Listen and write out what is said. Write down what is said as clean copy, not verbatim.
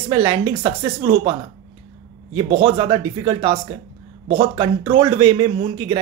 में landing successful हो पाना ये बहुत ज्यादा डिफिकल्ट टास्क है। बहुत कंट्रोल्ड वे में मून की।